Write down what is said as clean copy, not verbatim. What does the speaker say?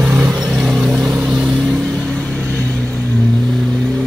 (no speech)